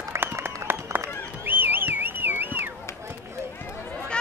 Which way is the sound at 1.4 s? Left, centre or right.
Right.